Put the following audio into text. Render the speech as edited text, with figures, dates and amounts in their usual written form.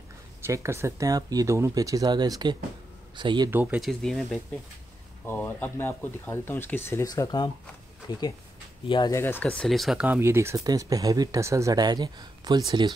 Check कर सकते हैं आप, ये दोनों पैचेस आ गए इसके, सही है, दो पैचेस दिए हैं बैक पे। और अब मैं आपको दिखा देता हूँ इसकी स्लीव्स का काम, ठीक है। ये आ जाएगा इसका स्लीव्स का काम, ये देख सकते हैं इस पर heavy tassels attach है, फुल स्लीव्स।